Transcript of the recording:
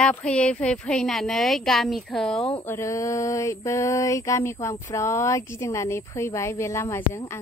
दा फैयै फैयै फैनानै गामिखौ ओरै बै गामिखौ आं फुरा गिदिंनानै फैबाय बे लामाजों। आं।